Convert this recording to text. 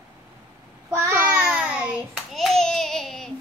5.